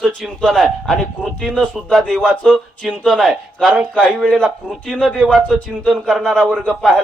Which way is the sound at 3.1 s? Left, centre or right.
Centre.